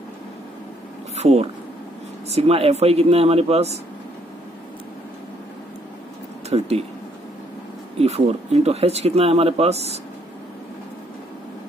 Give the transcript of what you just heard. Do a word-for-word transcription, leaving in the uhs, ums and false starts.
Four. Sigma F Y कितना है हमारे पास? थर्टी, ये four into H कितना है हमारे पास?